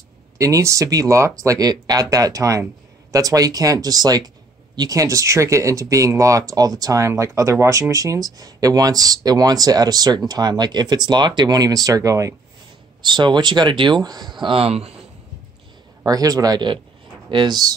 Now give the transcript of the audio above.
It needs to be locked like it at that time. That's why you can't just trick it into being locked all the time like other washing machines. It wants it at a certain time. Like if it's locked, it won't even start going. So what you got to do, or here's what I did, is